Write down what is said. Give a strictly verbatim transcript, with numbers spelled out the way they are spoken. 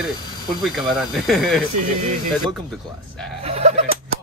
Pulpo y camarón. Sí, sí, sí, sí. Welcome to class.